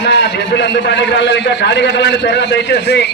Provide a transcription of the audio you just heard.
ఎద్దులు అందుబాటులోకి రాలేదు, ఇంకా ఖాళీ కట్టాలని త్వరగా దయచేసి.